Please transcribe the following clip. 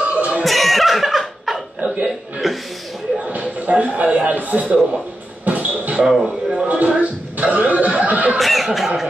Okay. I had a sister Omar. Oh.